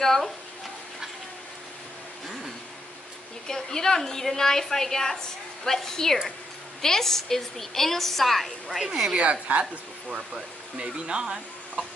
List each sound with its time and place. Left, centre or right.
0.0 s a woman's voice: centre
3.4 s a woman's voice: centre
9.1 s a woman's voice: right
10.0 s speech: centre